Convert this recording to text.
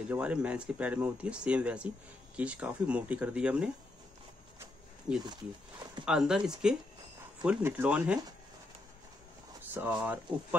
जो हमारे मेंस के पैड में होती है सेम वैसी कीच काफ़ी मोटी कर दी है हमने। ये देखिए अंदर इसके फुल निटलॉन है और ऊपर।